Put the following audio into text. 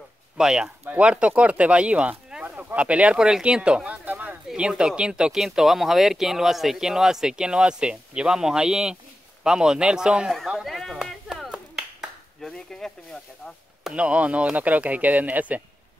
Vaya, cuarto corte va allí, va. A pelear por el quinto. Quinto, quinto, quinto. Vamos a ver quién lo hace, quién lo hace, quién lo hace. Llevamos allí. Vamos, Nelson. Yo dije que en este me iba a quedar. No, no, no creo que se quede en ese.